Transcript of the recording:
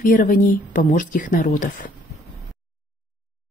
Верований поморских народов.